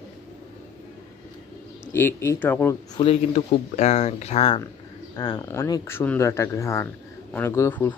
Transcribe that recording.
এই টগর ফুলের কিন্তু খুব ঘ্রাণ, অনেক সুন্দর একটা ঘ্রাণ। অনেকগুলো ফুল।